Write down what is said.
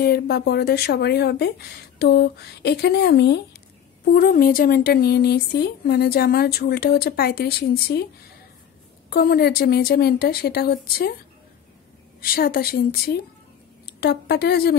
বা বড়দের সবারই হবে। তো এখানে আমি পুরো মেজারমেন্টটা নিয়ে নিয়েছি, মানে জামার ঝুলটা হচ্ছে 35 ইঞ্চি, কোমরের যে মেজারমেন্টটা সেটা হচ্ছে 27 ইঞ্চি, টপ পাটের যে